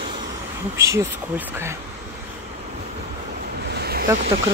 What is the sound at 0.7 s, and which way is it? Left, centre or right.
A woman's voice, centre.